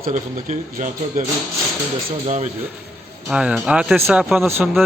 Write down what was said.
Tarafındaki jeneratör devre sistemi besleme devam ediyor. Aynen. ATSA panosunda.